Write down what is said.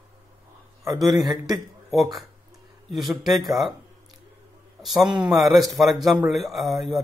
During hectic work, you should take some rest. For example, you are